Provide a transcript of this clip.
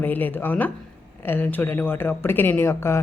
వేయలేదు, అవునా? చూడండి వాటర్ అప్పటికే నేను ఒక